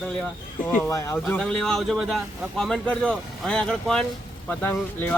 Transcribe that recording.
લેવા. ઓ ભાઈ, આવજો. પતંગ લેવા આવજો બધા અને કોમેન્ટ કરજો અહીં આગળ કોણ પતંગ લેવા.